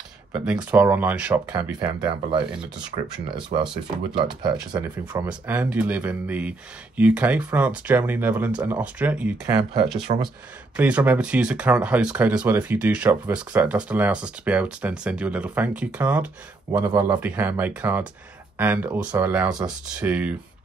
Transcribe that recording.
But links to our online shop can be found down below in the description as well. So if you would like to purchase anything from us and you live in the UK, France, Germany, Netherlands and Austria, you can purchase from us. Please remember to use the current host code as well if you do shop with us, because that just allows us to be able to then send you a little thank you card, one of our lovely handmade cards, and also allows us to